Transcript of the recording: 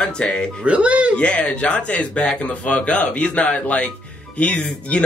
Really? Yeah, Johntá is backing the fuck up. He's not like, he's, you